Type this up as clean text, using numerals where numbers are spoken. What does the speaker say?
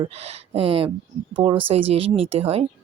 বড় সাইজের নিতে হয়।